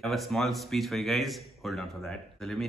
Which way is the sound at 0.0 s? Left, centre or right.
Centre.